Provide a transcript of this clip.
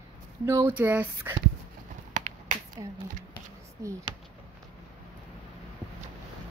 No desk. That's everything I just need.